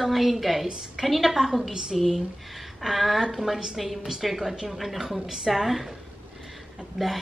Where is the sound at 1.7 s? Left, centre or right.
Centre.